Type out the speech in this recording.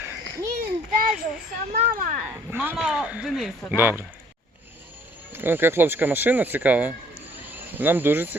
Ні, тато, мама. Мама Дениса, так? Добре. Ну, яка хлопчика машина цікава. Нам дуже цікаво.